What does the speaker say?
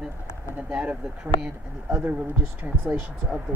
and then that of the Quran and the other religious translations of the